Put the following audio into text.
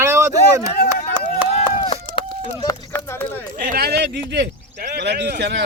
टाळ्या वाजवून. सुंदर चिकन झालेलं आहे. मला डिश.